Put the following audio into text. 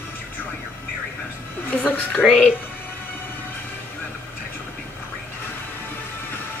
This looks great.